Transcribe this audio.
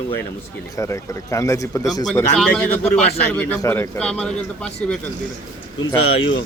व्हायला मुश्किल आहे. खरंय खरंय, कांद्याची पण तशीच परिस्थिती. कांद्याची तर पुरी वाट लागली ना. खरंय. कामाला गेलं तर 500 भेटेल तिकडे. तुमचा.